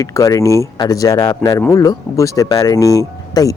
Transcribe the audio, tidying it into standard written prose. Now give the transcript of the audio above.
করেনি আর যারা আপনার মূল্য বুঝতে পারেনি। তাই।